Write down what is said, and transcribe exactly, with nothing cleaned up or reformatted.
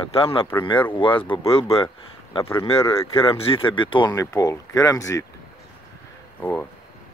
Там, например, у вас бы был бы, например, керамзитобетонный пол. Керамзит. Вот.